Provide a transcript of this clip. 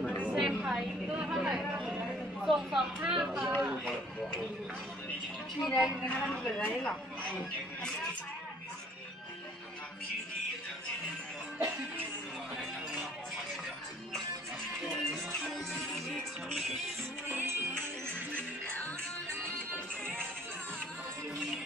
Same price. ส่ง 25 ค่ะ มีอะไรนะคะ มันเกิดอะไรหรอ